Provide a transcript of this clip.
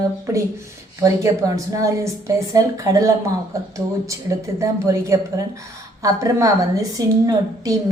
எப்படி பொரிக்க போகிறேன்னு சொன்னால், அதுலேயும் ஸ்பெஷல் கடலை மாவுக்கு துவச்சி எடுத்து தான் பொரிக்க போகிறேன். அப்புறமா வந்து சின்னொட்டி.